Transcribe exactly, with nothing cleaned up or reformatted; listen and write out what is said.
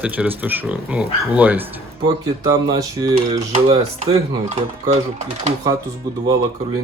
Через те, що, ну, вологість. Поки там наші желе стигнуть, я покажу, яку хату збудувала Кароліна.